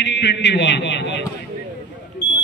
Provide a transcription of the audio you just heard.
21.